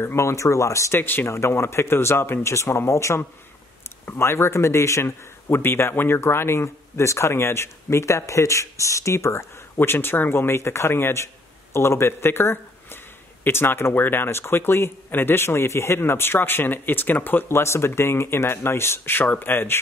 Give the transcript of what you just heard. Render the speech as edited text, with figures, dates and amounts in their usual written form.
Mowing through a lot of sticks, you know, don't want to pick those up and just want to mulch them. My recommendation would be that when you're grinding this cutting edge, make that pitch steeper, which in turn will make the cutting edge a little bit thicker. It's not going to wear down as quickly. And additionally, if you hit an obstruction, it's going to put less of a ding in that nice sharp edge.